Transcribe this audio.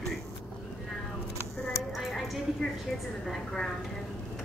No, but I did hear kids in the background, and.